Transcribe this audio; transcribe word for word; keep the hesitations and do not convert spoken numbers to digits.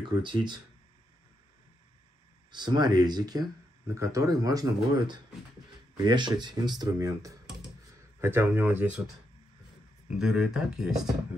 Крутить саморезики, на которые можно будет вешать инструмент. Хотя у него здесь вот дыры и так есть.